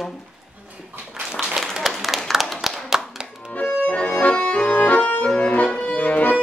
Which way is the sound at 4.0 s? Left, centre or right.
Left.